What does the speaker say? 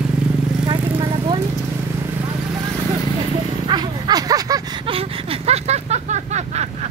Starting Malabon.